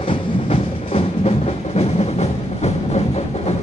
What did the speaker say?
(no speech)